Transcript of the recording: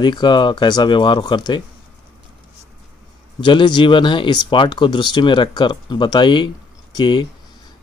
का कैसा व्यवहार करते। जल ही जीवन है, इस पाठ को दृष्टि में रखकर बताइए कि।